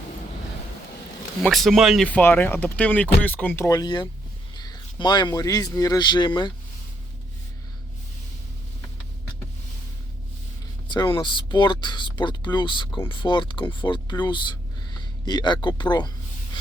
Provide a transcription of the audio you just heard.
Максимальні фари, адаптивний круїз-контроль є. Маємо різні режими. Це у нас спорт, спорт плюс, комфорт, комфорт плюс і Еко Про.